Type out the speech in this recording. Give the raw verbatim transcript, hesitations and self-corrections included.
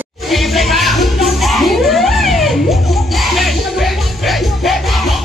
ทีมเลยค่ะ